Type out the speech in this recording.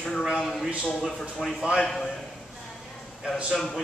Turned around and resold it for $25 million at a 7.